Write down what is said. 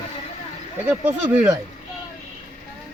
এখানে প্রচুর ভিড় হয়।